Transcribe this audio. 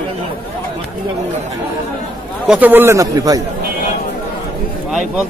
কত বললেন আপনি ভাই? ভাই।